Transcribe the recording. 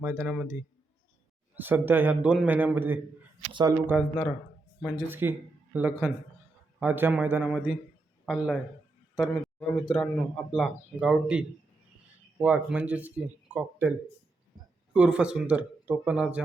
मैदानामध्ये. सध्या ह्या 2 महिन्यामध्ये चालू गाजणारा म्हणजेच की लखन आज ह्या मैदानामध्ये आलेला आहे. तर मित्रांनो, आपला गावठी वाघ म्हणजेच की कॉकटेल उर्फ सुंदर, तो पण आज ह्या.